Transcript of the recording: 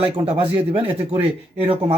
আইকনটা বাজিয়ে দিবেন, এতে করে এরকম।